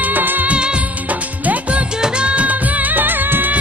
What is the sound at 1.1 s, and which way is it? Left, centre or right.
Music, right.